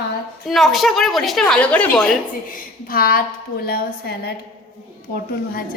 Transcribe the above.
নকশা করে বলিস না, ভালো করে বল। ভাত, পোলাও, স্যালাড, পটল ভাজা।